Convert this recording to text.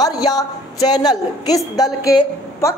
या चैनल किस दल के पक्ष।